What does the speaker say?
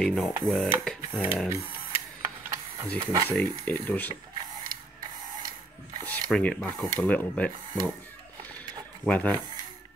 Not work. As you can see, it does spring it back up a little bit, but whether